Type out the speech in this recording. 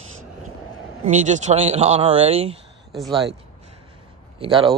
Me just turning it on already is like, you got a